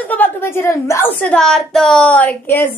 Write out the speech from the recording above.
Welcome back to my channel, मैं हूं सिद्धार्थ और।